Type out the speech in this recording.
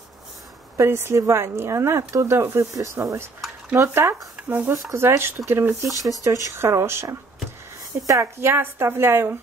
При сливании она оттуда выплеснулась. Но так могу сказать, что герметичность очень хорошая. Итак, я оставляю.